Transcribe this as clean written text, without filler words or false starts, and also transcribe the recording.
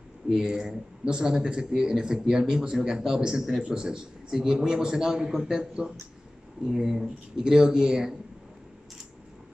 No solamente en el festival mismo, sino que ha estado presente en el proceso. Así que muy emocionado, muy contento, y creo que